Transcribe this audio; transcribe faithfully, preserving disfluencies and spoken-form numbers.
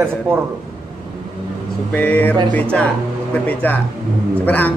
Sepur. Supir becak, supir becak, supir angkot.